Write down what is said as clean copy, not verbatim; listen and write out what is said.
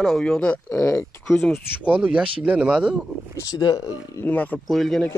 Mana u yoqda ko'zimiz tushib qoldi. Yashiklar nimadi? Ichida nima qilib qo'yilgan ekan?